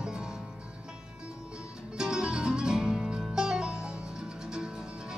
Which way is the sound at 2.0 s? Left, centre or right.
Centre.